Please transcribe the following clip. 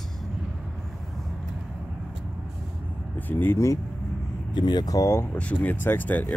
If you need me, give me a call or shoot me a text at